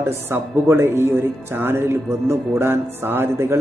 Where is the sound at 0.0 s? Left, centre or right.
Right.